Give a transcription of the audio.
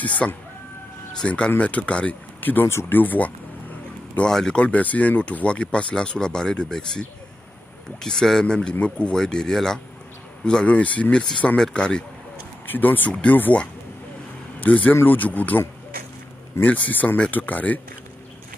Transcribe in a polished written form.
650 mètres carrés qui donne sur deux voies. Donc à l'école Bercy, il y a une autre voie qui passe là sur la barrière de Bercy, pour qui sert même l'immeuble que vous voyez derrière là. Nous avions ici 1600 mètres carrés qui donne sur deux voies. Deuxième lot du goudron, 1600 mètres carrés.